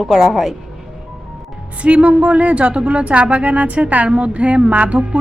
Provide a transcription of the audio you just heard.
করা হয়। শ্রীমঙ্গলে যতগুলো চা বাগান আছে তার মধ্যে মাধবপুর।